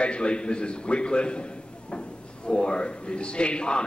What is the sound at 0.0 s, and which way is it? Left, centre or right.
A man's voice, left.